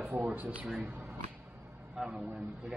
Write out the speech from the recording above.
Full rotisserie. I don't know when. The guy.